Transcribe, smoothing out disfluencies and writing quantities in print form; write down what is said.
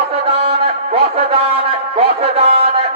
বসে যান, বসে যান, বসে যান।